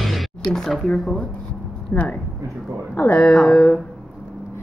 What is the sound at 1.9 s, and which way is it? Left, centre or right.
Speech, left.